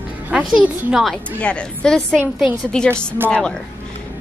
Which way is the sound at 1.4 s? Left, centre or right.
Centre.